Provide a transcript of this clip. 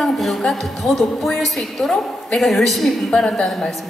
배우가 더 돋보일 수 있도록 내가 열심히 분발한다는 말씀.